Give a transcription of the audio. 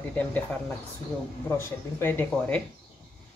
Di dem defar nag suñu brochette bi ñu koy décorer.